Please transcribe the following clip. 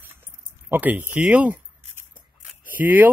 Okay, heel, heel.